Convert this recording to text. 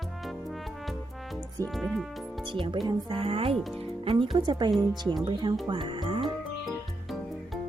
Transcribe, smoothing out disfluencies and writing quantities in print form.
เฉียงไปทางซ้าย อันนี้ก็จะไปเฉียงไปทางขวา